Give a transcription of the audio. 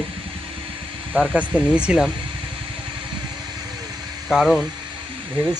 তার কাছ থেকে নিয়েছিলাম, কারণ ভেবেছি।